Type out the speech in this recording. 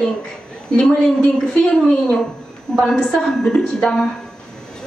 Dénk li ma leen dénk fii ak muy ñëw, bant sax du ci damm.